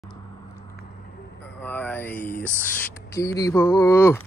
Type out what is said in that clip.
Ai, skidi bo.